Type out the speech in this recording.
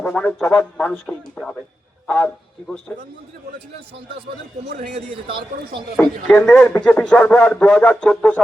অপমানের জবাব মানুষকেই দিতে হবে। আর কি করছে? প্রধানমন্ত্রী বলেছিলেন সন্ত্রাসবাদের কোমর ভেঙে দিয়েছে, তারপরেও সন্ত্রাসবাদী। কেন্দ্রের বিজেপি সরকার 2014 সালে।